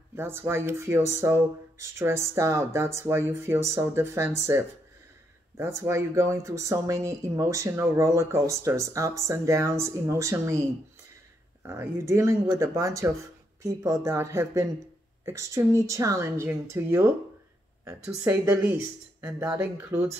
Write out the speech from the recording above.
That's why you feel so stressed out. That's why you feel so defensive. That's why you're going through so many emotional roller coasters, ups and downs emotionally. You're dealing with a bunch of people that have been extremely challenging to you, to say the least. And that includes